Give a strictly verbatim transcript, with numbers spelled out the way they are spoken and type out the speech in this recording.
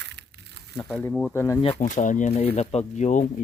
Nakalimutan na niya kung saan niya nailapag yung.